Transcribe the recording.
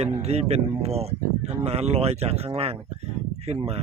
ที่เป็นหมอกหนาๆลอยจากข้างล่าง ขึ้นมา